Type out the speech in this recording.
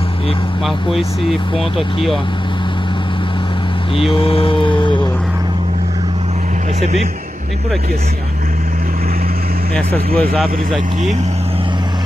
E marcou esse ponto aqui, ó. E vai ser bem por aqui assim, ó. Tem essas duas árvores aqui.